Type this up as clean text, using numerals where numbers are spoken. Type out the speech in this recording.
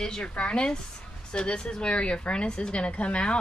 Is your furnace. So this is where your furnace is going to come out.